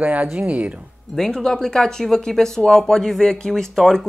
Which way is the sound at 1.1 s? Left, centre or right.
Centre.